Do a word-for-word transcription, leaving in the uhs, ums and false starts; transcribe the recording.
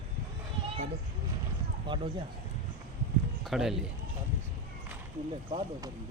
પાડો પાડો ક્યાં? ખડેલી. એટલે પાડો.